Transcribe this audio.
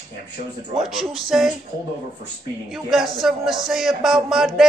Shows the driver What you say? Who was pulled over for speeding. You got something to say about my